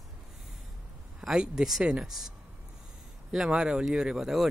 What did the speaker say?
Hay decenas. La mara o liebre patagónica.